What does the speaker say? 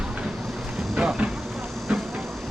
야.